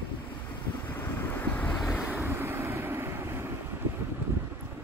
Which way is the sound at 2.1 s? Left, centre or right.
Right.